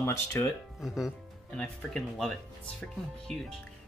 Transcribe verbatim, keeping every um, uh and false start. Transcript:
Much to it, Mm-hmm. and I freaking love it. It's freaking huge.